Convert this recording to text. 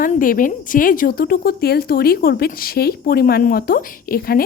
দেবেন, যে যতটুকু তেল তৈরি করবেন সেই পরিমাণ মতো এখানে।